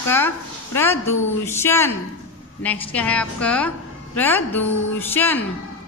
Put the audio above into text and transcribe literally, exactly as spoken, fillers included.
आपका प्रदूषण। नेक्स्ट क्या है आपका? प्रदूषण।